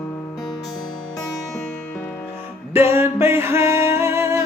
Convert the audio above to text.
เดินไปหา